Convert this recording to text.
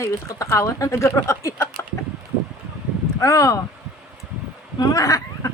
Sa katakawan na nagaraya. Oh.